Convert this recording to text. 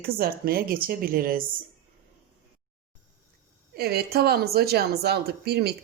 Kızartmaya geçebiliriz. Evet, tavamızı ocağımıza aldık. Bir miktar.